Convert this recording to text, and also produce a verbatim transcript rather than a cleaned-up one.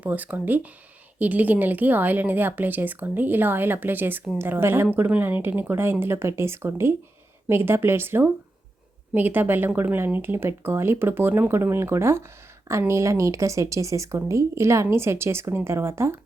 పోసుకోండి. ఇడ్లీ గిన్నెలకి ఆయిల్ అనేది అప్లై చేసుకోండి. ఇలా ఆయిల్ అప్లై చేసుకున్న తర్వాత బెల్లం కుడుములు అన్నింటిని కూడా ఇందులో పెట్టేసుకోండి. మిగతా ప్లేట్స్లో మిగతా బెల్లం కుడుములు అన్నింటిని పెట్టుకోవాలి. ఇప్పుడు పూర్ణం కుడుములను కూడా అన్నీ ఇలా నీట్గా సెట్ చేసేసుకోండి. ఇలా అన్నీ సెట్ చేసుకున్న తర్వాత.